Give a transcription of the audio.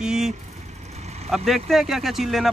कि अब देखते हैं क्या क्या चीज़ लेना।